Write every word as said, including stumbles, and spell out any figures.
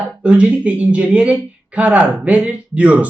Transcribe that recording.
Öncelikle inceleyerek karar verir diyoruz.